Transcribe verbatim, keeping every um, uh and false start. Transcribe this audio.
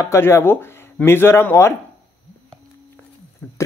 आपका जो है वो मिजोरम और।